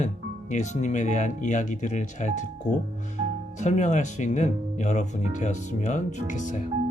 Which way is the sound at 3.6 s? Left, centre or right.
Left.